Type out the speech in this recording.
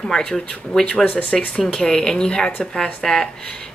March, which was a 16K, and you had to pass that.